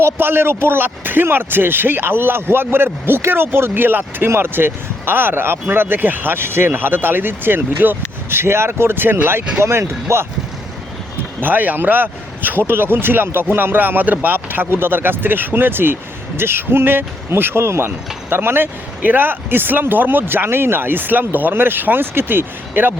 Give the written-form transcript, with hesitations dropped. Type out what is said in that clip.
কপালের ওপর লাথি মারছে, সেই আল্লাহু আকবরের বুকের ওপর গিয়ে লাথি মারছে। আর আপনারা দেখে হাসছেন, হাতে তালি দিচ্ছেন, ভিডিও শেয়ার করছেন, লাইক কমেন্ট। বাহ ভাই, আমরা ছোট যখন ছিলাম তখন আমরা আমাদের বাপ ঠাকুর দাদার কাছ থেকে শুনেছি যে শুনে মুসলমান, তার মানে এরা ইসলাম ধর্ম জানেই না, ইসলাম ধর্মের সংস্কৃতি এরা।